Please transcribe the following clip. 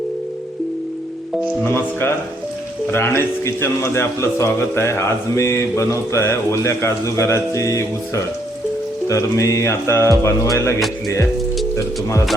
नमस्कार, राणेज किचनमध्ये आपलं स्वागत आहे. आज मी बनवतो आहे ओल्या काजूगराची उसळ. तर मी आता बनवायला घेतली आहे, तर तुम्हाला.